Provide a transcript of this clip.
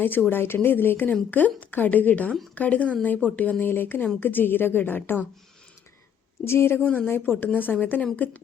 ചൂടായിട്ടുണ്ട്. ഇതിലേക്ക് നമുക്ക് കടുകിടാം. കടുക് നന്നായി പൊട്ടി വന്നതിലേക്ക് നമുക്ക് ജീരകം ഇടാം കേട്ടോ. ജീരകവും നന്നായി പൊട്ടുന്ന സമയത്ത് നമുക്ക്